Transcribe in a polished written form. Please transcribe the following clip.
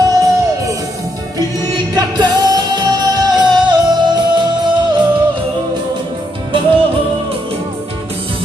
Fica.